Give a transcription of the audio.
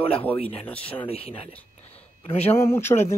Las bobinas, no sé si son originales. Pero me llamó mucho la atención.